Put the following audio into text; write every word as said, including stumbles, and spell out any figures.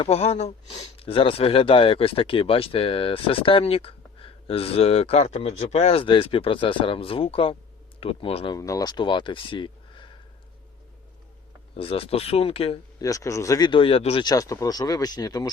Непогано. Зараз виглядає якось такий, бачите, системник з картами G P S, D S P процесором звука. Тут можна налаштувати всі застосунки. Я ж кажу, за відео я дуже часто прошу вибачення, тому